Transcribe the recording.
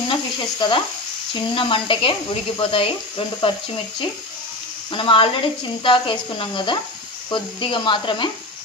చిన్న ఫిషెస్ కదా, చిన్న మంటకే ఉడికిపోతాయి. 2 పచ్చిమిర్చి, మనం ఆల్రెడీ చింతాకు వేసుకున్నాం కదా, కొద్దిగా మాత్రమే.